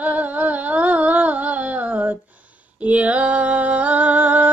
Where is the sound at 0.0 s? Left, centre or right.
Right.